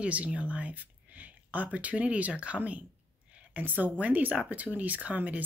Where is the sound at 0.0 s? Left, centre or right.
Right.